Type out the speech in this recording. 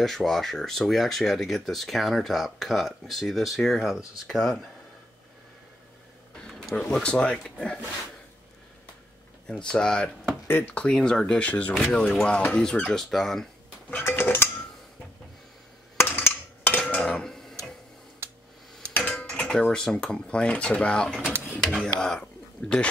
Dishwasher. So we actually had to get this countertop cut. You see this here, how this is cut? What it looks like inside. It cleans our dishes really well. These were just done. There were some complaints about the